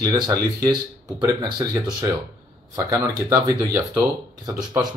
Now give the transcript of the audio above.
Σκληρές αλήθειες που πρέπει να ξέρεις για το SEO. Θα κάνω αρκετά βίντεο γι' αυτό και θα το σπάσουμε.